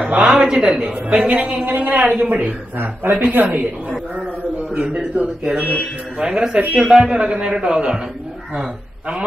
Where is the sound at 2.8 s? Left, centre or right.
Right.